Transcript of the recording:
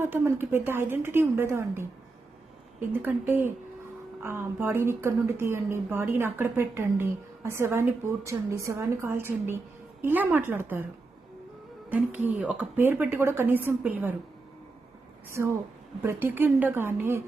తర్వాత మనకి పెద్ద ఐడెంటిటీ ఉండదు అండి. ఎందుకంటే ఆ బాడీని ఇక్కడ నుండి తీయండి, బాడీని అక్కడ పెట్టండి, ఆ శవాన్ని పూడ్చండి, శవాన్ని కాల్చండి, ఇలా మాట్లాడతారు. దానికి ఒక పేరు పెట్టి కూడా కనీసం పిలవరు. సో బ్రతికి ఉండగానే.